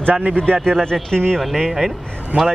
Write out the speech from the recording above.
जान्ने विद्यार्थीहरूलाई चाहिँ तिमी भन्ने हैन, मलाई।